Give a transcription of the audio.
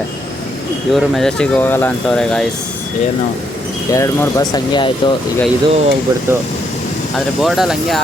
ಇವರು ಮೆಜೆಸ್ಟಿಕ್ ಹೋಗಲ್ಲ ಅಂತವ್ರೆ ಗಾಯ್ಸ್. ಏನು 2-3 ಬಸ್ ಹಂಗೆ ಆಯಿತು, ಈಗ ಇದು ಹೋಗ್ಬಿಡ್ತು. ಆದರೆ ಬೋರ್ಡಲ್ಲಿ ಹಂಗೆ.